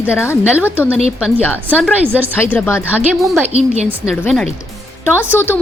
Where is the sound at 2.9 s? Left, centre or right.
Centre.